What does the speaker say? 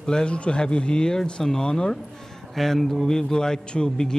Pleasure to have you here. It's an honor. And we would like to begin.